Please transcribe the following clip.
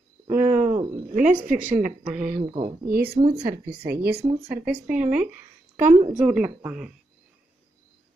Less friction लगता है हमको। ये स्मूथ सरफेस है, ये स्मूथ सरफेस पे हमें कम जोर लगता है।